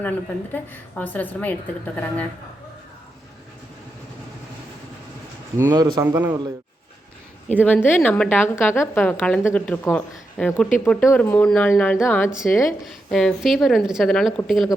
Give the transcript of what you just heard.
நான் வந்துட்டு அவசர அவசரமாக எடுத்துக்கிட்டு இருக்கிறேங்க. இன்னொரு சந்தனம் இல்லை. இது வந்து நம்ம டாகுக்காக இப்போ கலந்துக்கிட்டு இருக்கோம். குட்டி போட்டு ஒரு 3-4 நாள் தான் ஆச்சு. ஃபீவர் வந்துருச்சு, அதனால் குட்டிங்களுக்கு.